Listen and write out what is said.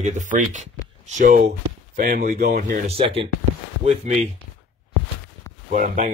Get the Freak Show family going here in a second with me, but I'm banging.